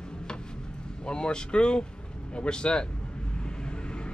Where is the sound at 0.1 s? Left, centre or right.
Left.